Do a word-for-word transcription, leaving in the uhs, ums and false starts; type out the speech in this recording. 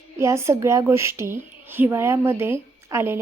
या सगळ्या गोष्टी हिवाळ्यामध्ये आलेल्या.